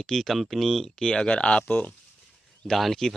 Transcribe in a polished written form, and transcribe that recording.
की कंपनी के अगर आप धान की।